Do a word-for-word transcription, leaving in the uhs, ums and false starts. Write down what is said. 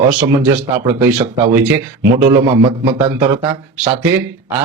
અસમંજસતા આપણે કહી શકતા હોય છે. મોડલોમાં મત મતાંતર હતા. સાથે આ.